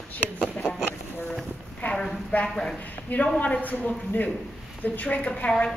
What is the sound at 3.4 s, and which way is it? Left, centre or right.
A man's voice, left.